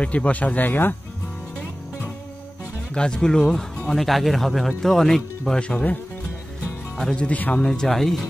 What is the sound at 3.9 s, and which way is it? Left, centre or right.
Speech, centre.